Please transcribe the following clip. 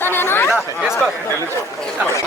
తీసుకో.